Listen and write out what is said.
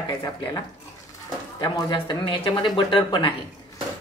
टाकायचं आपल्याला, त्यामुळे जास्त नाही. याच्यामध्ये बटर पण आहे.